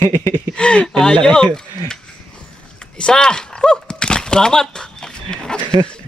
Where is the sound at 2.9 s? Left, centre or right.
Left.